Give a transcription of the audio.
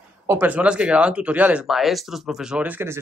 O personas que graban tutoriales, maestros, profesores que necesitan.